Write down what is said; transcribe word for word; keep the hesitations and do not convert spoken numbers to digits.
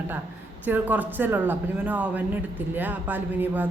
കേട്ടോ. ചെറു കുറച്ചല്ലേ ഉള്ളൂ. അപ്പം ഞാൻ ഓവൻ എടുത്തില്ല. അപ്പോൾ അലുമിനിയം.